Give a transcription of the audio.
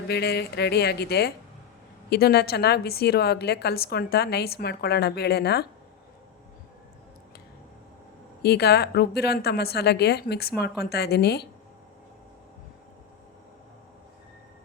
ಬೇಳೆ ರೆಡಿಯಾಗಿದೆ. ಇದನ್ನು ಚೆನ್ನಾಗಿ ಬಿಸಿ ಇರುವಾಗಲೇ ಕಲಿಸ್ಕೊಳ್ತಾ ನೈಸ್ ಮಾಡ್ಕೊಳ್ಳೋಣ ಬೇಳೆನ. ಈಗ ರುಬ್ಬಿರೋಂಥ ಮಸಾಲೆಗೆ ಮಿಕ್ಸ್ ಮಾಡ್ಕೊತಾ ಇದ್ದೀನಿ.